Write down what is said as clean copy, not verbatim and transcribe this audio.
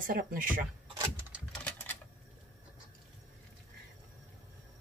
Masarap na siya.